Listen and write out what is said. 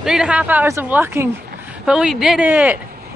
3.5 hours of walking, but we did it!